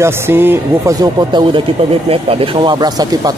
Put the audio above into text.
Assim, vou fazer um conteúdo aqui para ver como é que tá. Deixar um abraço aqui para